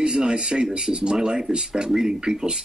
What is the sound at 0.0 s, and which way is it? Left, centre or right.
A man's voice, right.